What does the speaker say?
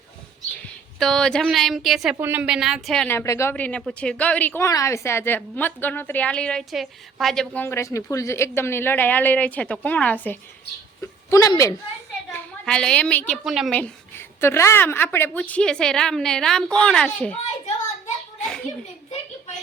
તો જમના એમ કે છે પૂનમબેન આ છે અને આપણે ગૌરીને પૂછીએ, ગૌરી, કોણ આવે છે આજે? મત ગણતરી હાલી રહી છે, ભાજપ કોંગ્રેસની ફૂલ એકદમની લડાઈ હાલી રહી છે, તો કોણ આવશે? પૂનમબેન. હાલો, એમ કે પૂનમબેન. તો રામ, આપણે પૂછીએ છે રામને, રામ, કોણ આવશે?